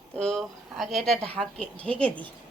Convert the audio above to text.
তো আগে এটা ঢেকে দিই।